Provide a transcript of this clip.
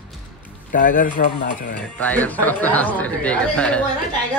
Tiger Shroff नाच रहा है। टाइगर श्रॉफ नाचते हुए देख रहा है।